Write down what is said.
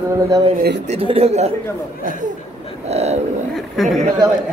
দেওয়াই নেই।